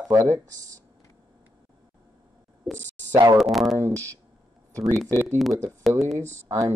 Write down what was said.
Athletics. Sour Orange 350 with the Phillies. I'm